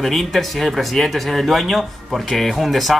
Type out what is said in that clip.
Del Inter, si es el presidente, si es el dueño, porque es un desastre.